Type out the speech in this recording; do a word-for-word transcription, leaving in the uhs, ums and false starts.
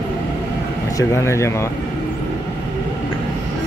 मातशें गन मागा.